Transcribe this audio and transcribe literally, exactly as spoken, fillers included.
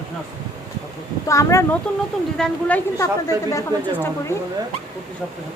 তো আমরা নতুন নতুন ডিজাইনগুলোই কিন্তু আপনাদেরকে দেখানোর চেষ্টা করি। প্রতি সপ্তাহে।